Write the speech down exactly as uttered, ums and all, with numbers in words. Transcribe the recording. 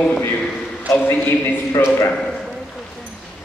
Overview of the evening's program.